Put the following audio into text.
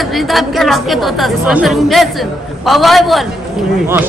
Бизди алып келип, алып кетип атасың. Өмүрүң берсин. Бабай бол.